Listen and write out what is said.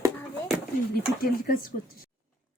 হবে। লিপি টেলিকাস্ট করছিস।